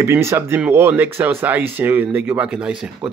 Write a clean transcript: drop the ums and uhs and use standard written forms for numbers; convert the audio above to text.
Epi misye ap di m, oh, nèg sa yo se Ayisyen yo ye, nèg yo pa kenn Ayisyen.